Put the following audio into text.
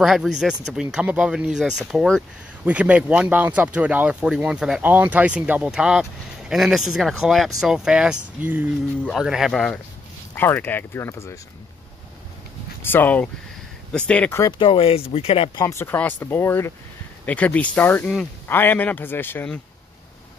Overhead resistance. If we can come above it and use it as support, we can make one bounce up to $1.41 for that all-enticing double top. And then this is going to collapse so fast you are going to have a heart attack if you're in a position. So the state of crypto is we could have pumps across the board. They could be starting. I am in a position.